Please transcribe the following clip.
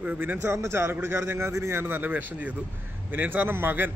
വിനയൻ സാറിന്റെ ചാലക്കുടിക്കാരൻ ചങ്ങാതിന് ഞാൻ നല്ല വേഷം ചെയ്തു. വിനയൻ സാറിന്റെ മകൻ.